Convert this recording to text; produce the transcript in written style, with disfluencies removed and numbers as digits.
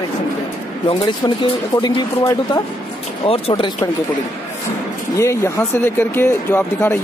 Longer span के according भी provide होता है और छोटे स्पैन के अकॉर्डिंग। ये यहाँ से लेकर के जो आप दिखा रहे हैं।